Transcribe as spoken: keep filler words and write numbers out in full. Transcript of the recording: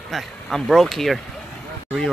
I'm broke here. Three.